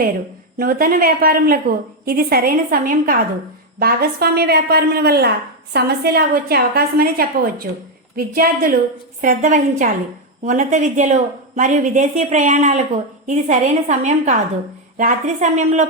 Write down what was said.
లేరు. నూతన వ్యాపారములకు ఇది సరైన సమయం కాదు. భాగస్వామ్య వ్యాపారముల వల్ల సమస్యలు వచ్చే అవకాశమని చెప్పవచ్చు. విద్యార్థులు శ్రద్ధ వహించాలి. ఉన్నత విద్యలో మరియు విదేశీ ప్రయాణాలకు ఇది సరైన సమయం కాదు. రాత్రి సమయంలో.